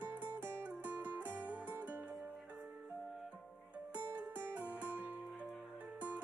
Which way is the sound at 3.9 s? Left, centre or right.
Centre.